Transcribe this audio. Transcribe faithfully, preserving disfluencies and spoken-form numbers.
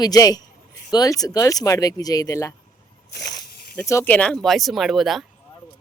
Vijay, girls girls ಮಾಡ್ಬೇಕು ವಿಜಯ್ ಇದೆಲ್ಲ. That's ಓಕೆನಾ? ಬಾಯ್ಸು ಮಾಡ್ಬೋದಾ?